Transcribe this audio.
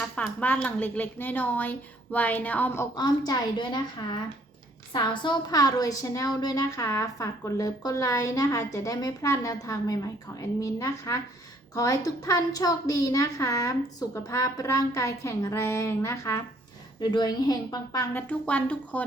ฝากบ้านหลังเล็กๆ น้อยๆ ไว้ในอ้อมอกอ้อมใจด้วยนะคะ สาวโซ่พารวย Channel ด้วยนะคะ ฝากกด love กดไลค์นะคะ จะได้ไม่พลาดแนวทางใหม่ๆของแอดมินนะคะ ขอให้ทุกท่านโชคดีนะคะ สุขภาพร่างกายแข็งแรงนะคะ รวยๆเฮงๆปังๆกันทุกวันทุกคน